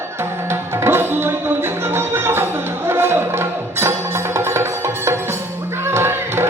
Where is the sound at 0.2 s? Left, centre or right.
Right.